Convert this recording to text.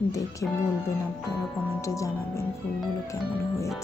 দেখে বলবেন, আপনারা কমেন্টে জানাবেন ফুলগুলো কেমন হয়েছে।